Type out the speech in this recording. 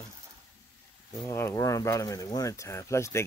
There's a lot of worrying about them in the wintertime. Plus, they